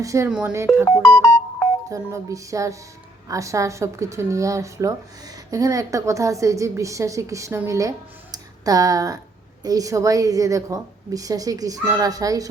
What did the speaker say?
মানুষের মনে ঠাকুরের জন্য বিশ্বাস, আশা সব কিছু নিয়ে আসলো। এখানে একটা কথা আছে যে বিশ্বাসী কৃষ্ণ মিলে। তা এই সবাই এই যে দেখো, বিশ্বাসী কৃষ্ণর আশাই।